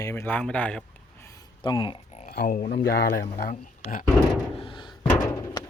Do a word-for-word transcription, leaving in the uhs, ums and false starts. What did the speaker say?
ล้างไม่ได้ครับ ต้องเอาน้ำยาอะไรมาล้างนะฮะ